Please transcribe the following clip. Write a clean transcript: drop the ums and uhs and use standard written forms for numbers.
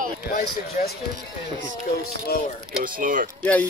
My suggestion is go slower. Go slower. Yeah, you